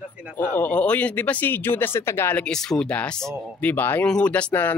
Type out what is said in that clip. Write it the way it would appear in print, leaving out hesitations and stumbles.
Oo, yun, 'di ba si Judas sa Tagalog is Judas? Oo. 'Di ba? Yung Judas na.